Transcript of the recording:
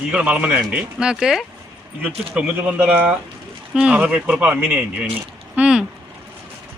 ఇది కూడా మలమనే అండి. ఓకే. ఇది వచ్చి 961 రూపాయలు అమ్మినాయండి ఇవన్నీ.